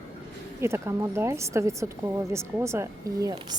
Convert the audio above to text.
І така модель 100% віскоза є.